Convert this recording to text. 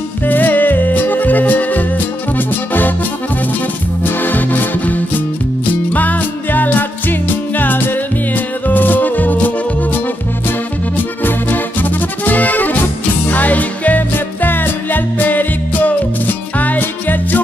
Mande a la chinga del miedo. Hay que meterle al perico, hay que chupar.